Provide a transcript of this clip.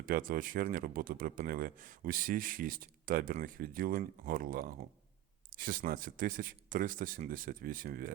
5 червня роботу припинили усі шість табірних відділень Горлагу. 16 378 в'язнів.